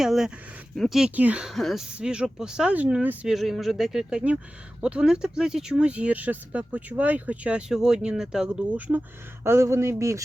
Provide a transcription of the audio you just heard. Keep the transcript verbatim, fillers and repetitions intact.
Але ті, які свіжо посаджені, не свіжо, їм вже декілька днів, от вони в теплиці чомусь гірше себе почувають, хоча сьогодні не так душно, але вони більш.